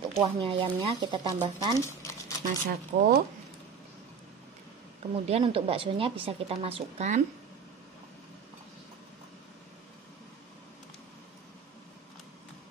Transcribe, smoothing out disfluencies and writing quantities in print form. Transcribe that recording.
Untuk kuah mie ayamnya kita tambahkan masako. Kemudian untuk baksonya bisa kita masukkan.